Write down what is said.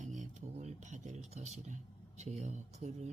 복을 받을 것이라. 주여, 그를.